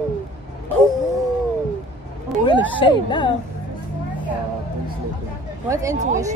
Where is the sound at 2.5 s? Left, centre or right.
Centre.